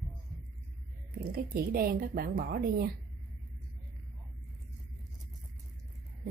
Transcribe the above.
Những cái chỉ đen các bạn bỏ đi nha.